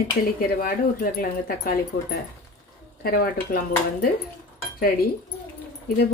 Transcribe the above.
நெத்தலி கருவாடு உருளைக்கிழங்கு தக்காளி போட்ட கருவாட்டு குழம்பு வந்து ரெடி. இது.